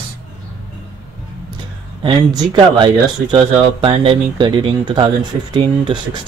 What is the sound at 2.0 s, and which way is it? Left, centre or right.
Speech, centre.